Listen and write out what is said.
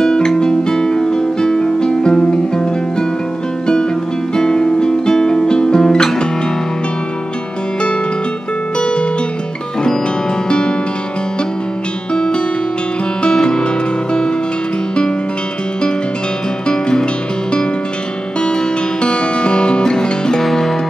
(no speech)